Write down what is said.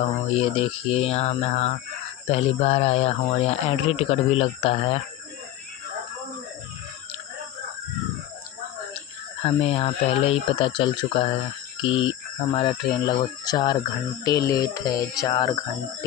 ये देखिए यहाँ मैं पहली बार आया हूँ और यहाँ एंट्री टिकट भी लगता है। हमें यहाँ पहले ही पता चल चुका है कि हमारा ट्रेन लगभग 4 घंटे लेट है, 4 घंटे।